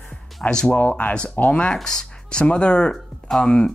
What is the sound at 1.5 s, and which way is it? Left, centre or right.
Speech, left.